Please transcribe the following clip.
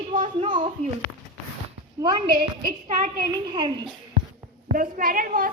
It was no of use. One day it started raining heavily. The squirrel was